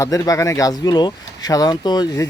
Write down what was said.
ছাদের বাগানে গাছগুলো সাধারণত যে